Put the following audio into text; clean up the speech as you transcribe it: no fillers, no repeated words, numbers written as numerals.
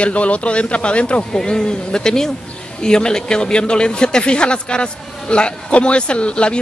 El otro entra para adentro con un detenido y yo me le quedo viendo, le dije, ¿te fijas las caras, cómo es la vida?